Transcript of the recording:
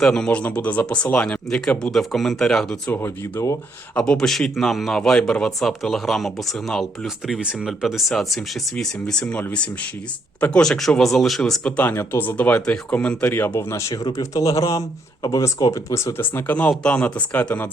Антенну можна буде за посиланням, яке буде в коментарях до цього відео, або пишіть нам на Viber, WhatsApp, Telegram або Signal +380 50 768 8086. Також, якщо у вас залишились питання, то задавайте їх в коментарі або в нашій групі в Telegram. Обов'язково підписуйтесь на канал та натискайте на